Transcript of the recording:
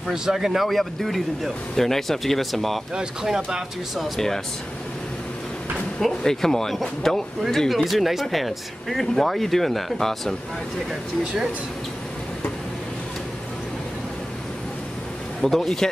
For a second, now we have a duty to do. They're nice enough to give us a mop. Guys, clean up after yourselves. Yes. Hey, come on. Don't, dude, these are nice pants. Why are you doing that? Awesome. All right, take our t-shirts. Well, don't, you can't.